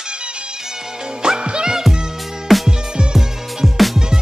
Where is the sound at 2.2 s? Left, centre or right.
Centre.